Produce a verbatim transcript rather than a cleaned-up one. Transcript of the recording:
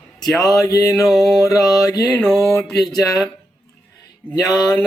ತ್ಯಾಗಿನೋ ರಾಗಿಣೋಪಿ ಚ ಜ್ಞಾನ.